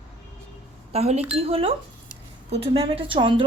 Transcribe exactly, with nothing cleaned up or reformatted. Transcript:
তাহলে কি হলো? প্রথমে আমি একটা চন্দ্র।